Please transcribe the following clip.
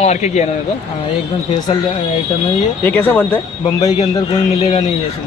मार्के किया ना तो। हाँ, एकदम स्पेशल आइटम है ये। ये कैसा बनता है? बम्बई के अंदर कोई मिलेगा नहीं ये।